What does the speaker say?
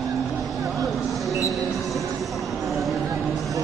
Roberts 6-5.